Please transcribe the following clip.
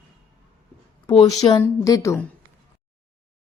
पोषण देतो.